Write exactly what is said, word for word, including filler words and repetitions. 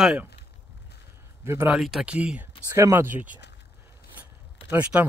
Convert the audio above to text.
Wybrali taki schemat życia. Ktoś tam